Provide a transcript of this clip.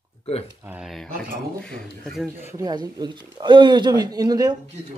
그래. 아이, 다 먹었어. 하여튼 술이 아직 여기 좀 있는데요? 웃기지.